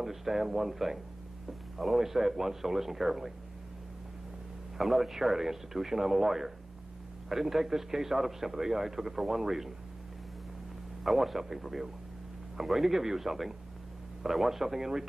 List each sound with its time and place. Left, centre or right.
0.0 s a man's voice: centre
4.7 s a man's voice: centre
11.1 s a man's voice: centre